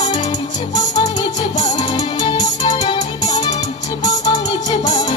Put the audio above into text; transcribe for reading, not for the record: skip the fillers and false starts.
一棒棒一棒，一棒棒一棒。